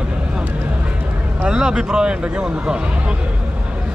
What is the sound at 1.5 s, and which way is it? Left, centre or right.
Speech, centre.